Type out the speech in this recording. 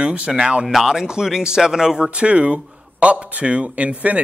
So now not including 7 over 2, up to infinity.